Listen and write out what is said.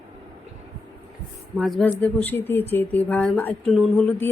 মাছ ভাজতে বসিয়ে দিয়েছি, এতে একটু নুন হলুদ দিয়ে।